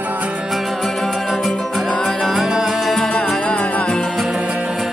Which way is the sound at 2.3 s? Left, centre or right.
Centre.